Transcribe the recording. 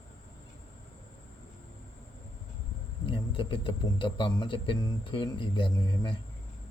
เนี่ยมันจะเป็นตะปุ่มตะป่ำมันจะเป็นพื้นอีกแบบหนึ่งเห็นไหม